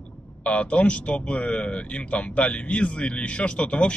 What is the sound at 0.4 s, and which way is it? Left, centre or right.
Speech, left.